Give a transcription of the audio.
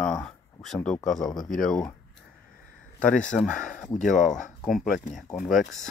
Už jsem to ukázal ve videu. Tady jsem udělal kompletně konvex.